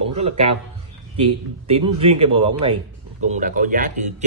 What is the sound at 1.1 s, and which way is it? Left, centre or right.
A man's voice, centre.